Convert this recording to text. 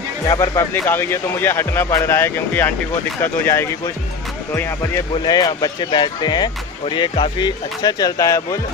यहाँ पर पब्लिक आ गई है तो मुझे हटना पड़ रहा है क्योंकि आंटी को दिक्कत हो जाएगी कुछ। तो यहाँ पर ये बुल है, यहाँ बच्चे बैठते हैं और ये काफ़ी अच्छा चलता है बुल।